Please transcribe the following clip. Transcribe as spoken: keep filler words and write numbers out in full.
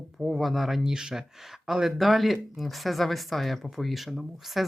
Окупована раніше. Але далі все зависає по повішеному. Все.